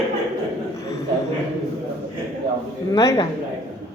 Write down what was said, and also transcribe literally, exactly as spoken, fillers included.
नाही का?